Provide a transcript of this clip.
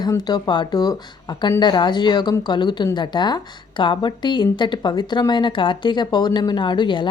పాటు అఖండ రాజయోగం కలుగుతుందట. కాబట్టి ఇంతటి పవిత్రమైన కార్తీక పౌర్ణమి నాడు ఎలా